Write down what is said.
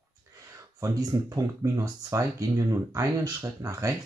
Von diesem Punkt minus 2 gehen wir nun einen Schritt nach rechts.